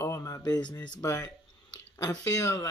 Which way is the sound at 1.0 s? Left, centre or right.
Left.